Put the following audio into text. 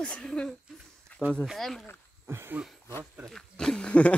Entonces. 1, 2, 3.